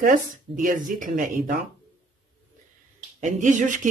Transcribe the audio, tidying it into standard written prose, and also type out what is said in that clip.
كاس ديال زيت المائدة، عندي جوج.